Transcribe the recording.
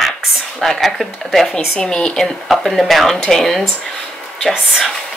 Like, I could definitely see me up in the mountains, just